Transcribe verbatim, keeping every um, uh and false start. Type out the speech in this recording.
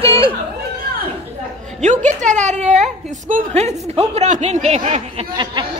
You get that out of there. Scoop it, scoop it on in there.